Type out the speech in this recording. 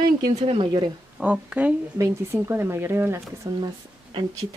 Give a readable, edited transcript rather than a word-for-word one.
En 15 de mayoreo. Ok. 25 de mayoreo las que son más anchitas.